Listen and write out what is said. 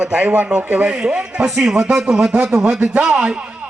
વધાવ્યા નો કહેવાય. પછી વધત વધત વધ જાય.